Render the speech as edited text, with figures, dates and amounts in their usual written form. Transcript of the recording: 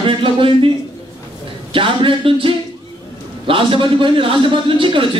క్యాబినెట్లో పోయింది, క్యాబినెట్ నుంచి రాష్ట్రపతి పోయింది, రాష్ట్రపతి నుంచి ఇక్కడ వచ్చింది.